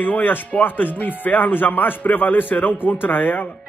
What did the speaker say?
E as portas do inferno jamais prevalecerão contra ela.